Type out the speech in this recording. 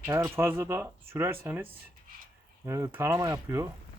Eğer fazla da sürerseniz kanama yapıyor.